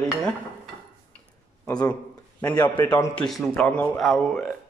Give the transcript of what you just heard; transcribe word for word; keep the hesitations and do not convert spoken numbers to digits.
Also, wir haben ja bekanntlich Lugano auch.